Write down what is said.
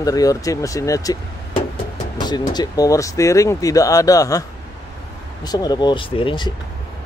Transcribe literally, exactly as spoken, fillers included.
Interior C, mesinnya C. Mesin C, power steering tidak ada, hah? Masa nggak ada power steering sih?